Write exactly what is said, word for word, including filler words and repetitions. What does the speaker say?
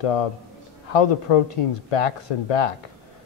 Uh, how the proteins backs and back.